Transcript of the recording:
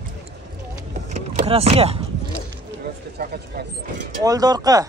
Kraska. Kraska chaqa chiqasi. Oldi orqa.